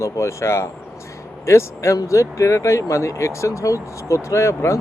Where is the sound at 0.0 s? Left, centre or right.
Left.